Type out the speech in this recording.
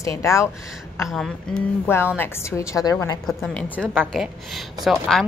Stand out well next to each other when I put them into the bucket. So I'm